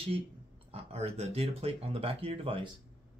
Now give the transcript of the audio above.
Sheet or the data plate on the back of your device.